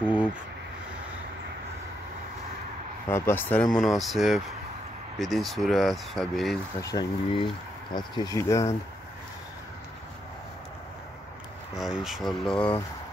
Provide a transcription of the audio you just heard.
خوب و بستر مناسب بدین صورت و به این قشنگی خط کشیدن و انشالله.